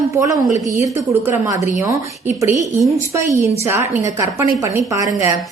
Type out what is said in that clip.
போல உங்களுக்கு ஈர்த்து கொடுக்கற மாதிரியும் இப்படி இன்ச் பை இன்ச்சா நீங்க கற்பனை பண்ணி பாருங்க.